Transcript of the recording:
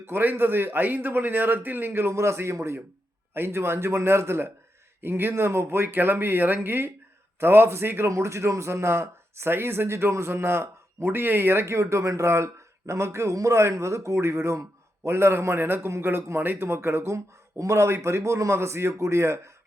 குறைந்தது 5 மணி நேரத்தில் நீங்கள் உம்ரா செய்ய முடியும். 5 மணி நேரத்தில் இங்கிருந்து நம்ம போய் கிளம்பி இறங்கி தவாஃப் சீக்கிரம் முடிச்சிட்டோம்னு சொன்னால், சை செஞ்சிட்டோம்னு சொன்னால், முடியை இறக்கி விட்டோம் என்றால் நமக்கு உம்ரா என்பது கூடிவிடும். வல்ல ரஹ்மான் எனக்கும் உங்களுக்கும் அனைத்து மக்களுக்கும் உம்ராவை பரிபூர்ணமாக செய்யக்கூடிய